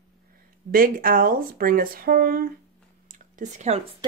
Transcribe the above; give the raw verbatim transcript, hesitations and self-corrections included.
Big Al's Bring Us Home. Discounts.